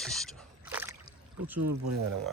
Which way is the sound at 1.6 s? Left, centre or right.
Right.